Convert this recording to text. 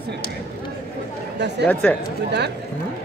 That's it? That's it. We're done? Mm-hmm.